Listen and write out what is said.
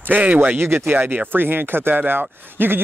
Anyway, you get the idea. Freehand cut that out. You could